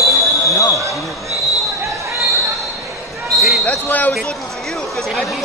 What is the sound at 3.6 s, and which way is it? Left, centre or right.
Speech, left.